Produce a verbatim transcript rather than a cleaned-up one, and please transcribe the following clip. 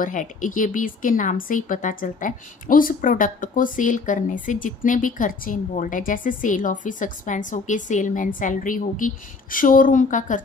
ये भी इसके नाम से ही पता चलता है। उस प्रोडक्ट को सेल करने से जितने भी खर्चे इन्वॉल्व है, जैसे cell office expense होगी, सेलमैन सैलरी होगी, शोरूम का खर्चा।